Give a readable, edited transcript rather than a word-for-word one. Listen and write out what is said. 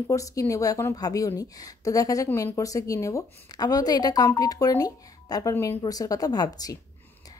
Course কী নেবো এখনও ভাবিও নি, তো দেখা যাক মেন কোর্সে কী নেবো। আপাতত এটা কমপ্লিট করে নিই, তারপর মেন কোর্সের কথা ভাবছি।